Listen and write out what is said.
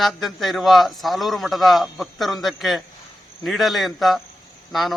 ಆದ್ಯಂತ ಇರುವ ಸಾಲೂರು ಮಠದ ಭಕ್ತವೃಂದಕ್ಕೆ ನೀಡಲಿ ಅಂತ ನಾನು.